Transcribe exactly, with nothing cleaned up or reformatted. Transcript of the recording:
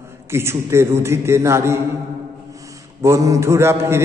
কিছুতে রুধিতে নারী। বন্ধুরা ফিরে।